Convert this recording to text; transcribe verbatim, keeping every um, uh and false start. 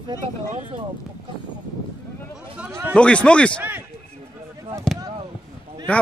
Nog eens, nog eens. Ja.